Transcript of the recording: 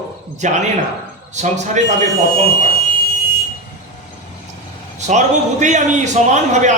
জানে না, সংসারে তাদের পতন হয়। সর্বভূতেই আমি সমানভাবে।